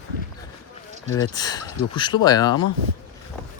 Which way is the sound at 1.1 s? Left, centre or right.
Centre.